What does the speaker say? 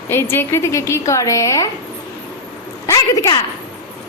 এই যে কৃতিকা কি করে? এই কৃতিকা।